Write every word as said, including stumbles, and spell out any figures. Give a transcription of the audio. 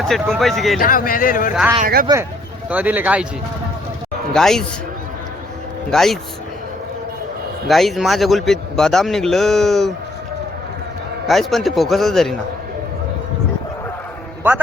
सेटकून पैसे गेले. हा, गप. तो दिले कायची. Guys, guys, guys, माझ्या गुलपीत बदाम निघलं गाईज, पण ते फोकसच धरी ना.